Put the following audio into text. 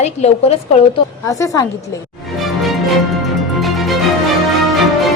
तारीख लवकरच कळवतो असे सांगितले.